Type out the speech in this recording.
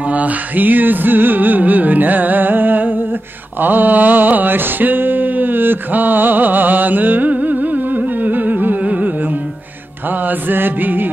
Ah yüzüne aşık hanım, taze bir.